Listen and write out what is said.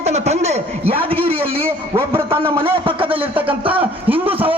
ತನ್ನ ತಂದೆ ಯಾದಗಿರಿಯಲ್ಲಿ ಒಬ್ಬರು ತನ್ನ ಮನೆಯ ಪಕ್ಕದಲ್ಲಿರ್ತಕ್ಕಂಥ ಹಿಂದೂ.